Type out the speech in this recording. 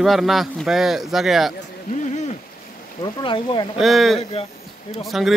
आरोना। ओमफ्राय जायगाया सांग्रि।